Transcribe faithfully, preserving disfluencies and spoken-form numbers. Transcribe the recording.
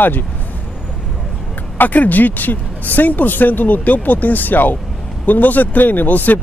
Acredite cem por cento no teu potencial. Quando você treina, você